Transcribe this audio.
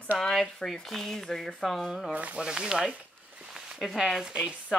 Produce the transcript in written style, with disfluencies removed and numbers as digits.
Side for your keys or your phone or whatever you like. It has a